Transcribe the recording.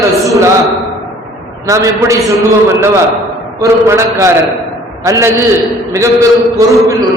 ரசூலா? நாம் எப்படி சொல்லுவோம் அல்லவா, ஒரு பணக்காரர் அல்லது மிக பெரும் பொறுப்பில்.